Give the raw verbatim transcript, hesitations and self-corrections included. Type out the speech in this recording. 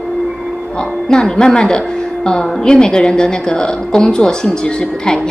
好，那你慢慢的，呃，因为每个人的那个工作性质是不太一样。